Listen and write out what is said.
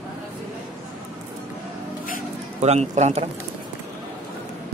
Kurang terang.